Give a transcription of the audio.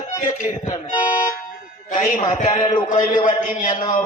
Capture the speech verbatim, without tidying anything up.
सत्य कीर्तन. काही म्हाताऱ्या लोकायले वाटीन यानं.